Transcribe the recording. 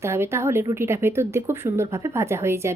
হবে, তাহলে রুটিটা ভেতর দিয়ে খুব সুন্দরভাবে ভাজা হয়ে যাবে।